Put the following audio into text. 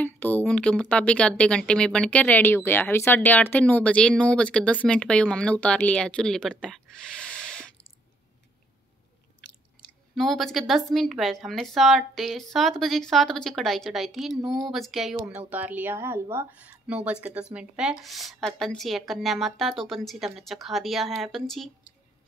तो उनके मुताबिक आधे घंटे में बन के रेडी हो गया है। अभी 8:30 थे, 9 बजे, 9 बज के 10 मिनट पे यो हमने उतार लिया है चूल्हे पर तै। 9 बज के 10 मिनट पे हमने 7:30 बजे, 7 बजे कढ़ाई चढ़ाई थी, 9 बज के यो हमने उतार लिया है हलवा, 9 बज के 10 मिनट पे। और पंछी है कन्या माता, तो पंछी तो हमने चखा दिया है पंछी।